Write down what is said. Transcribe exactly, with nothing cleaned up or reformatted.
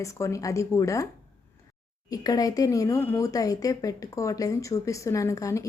వేసుకొని అది కూడా. ఇక్కడైతే నేను మూత అయితే పెట్టుకోవట్లేదు చూపిస్తున్నాను, కానీ.